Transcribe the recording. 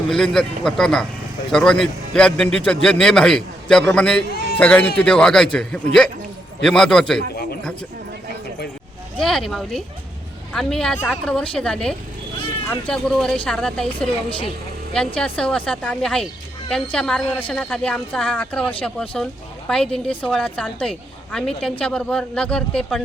मिलिंद होताना सर्वांनी त्या दिंडीचं जे नेम आहे त्याप्रमाणे सगळ्यांनी तिथे वागायचं, म्हणजे हे महत्त्वाचं आहे. जय हरी माऊली. आम्ही आज 11 वर्षे झाले आमच्या गुरुवरे शारदाताई सूर्यवंशी यांच्या सहवासात आम्ही आहे. त्यांच्या मार्गदर्शनाखाली आमचा हा 11 वर्षापासून पायदिंडी सोहळा चालतोय. आम्ही त्यांच्याबरोबर नगर ते.